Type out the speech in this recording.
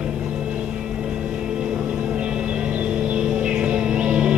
(no speech)